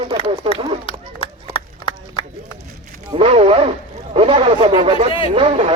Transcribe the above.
पोहोचतो ती 9 वर. गुन्हेगाराच्या मोबदल्यात 9 धावा.